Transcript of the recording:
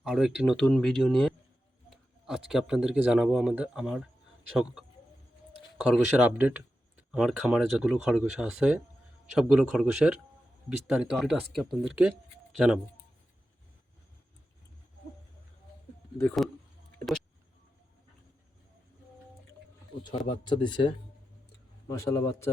আরও একটি নতুন ভিডিও নিয়ে। আজকে আপনাদেরকে জানাবো আমার সব খরগোশের আপডেট। আমার খামারে যতগুলো খরগোশ আছে সবগুলো খরগোশের বিস্তারিত আপডেট আজকে আপনাদেরকে জানাবো। দেখুন, ও ছয় বাচ্চা দিছে, মাশাআল্লাহ। বাচ্চা।